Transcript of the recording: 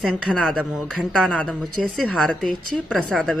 శంఖనాదము, ఘంటానాదము చేసి హారతి ఇచ్చి ప్రసాద.